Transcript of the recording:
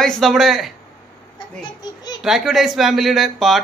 നമ്മുടെ ട്രാക്യൂ ഡേയ്സ് ഫാമിലിയുടെ.